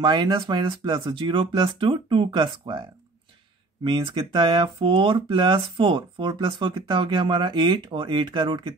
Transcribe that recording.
Minus minus plus 0 plus 2, 2 का square means कितना आया 4 प्लस 4, 4 प्लस 4 कितना हो गया हमारा 8, और 8 का रूट कितना।